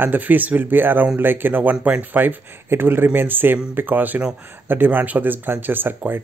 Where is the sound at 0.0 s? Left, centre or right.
Right.